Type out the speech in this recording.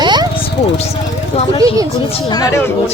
Sports. তো আমরা ঠিক করেছিলাম।